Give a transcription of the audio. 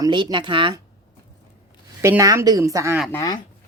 ลิตรนะคะ เป็นน้ำดื่มสะอาดนะ